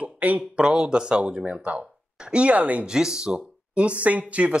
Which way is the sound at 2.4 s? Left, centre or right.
Right.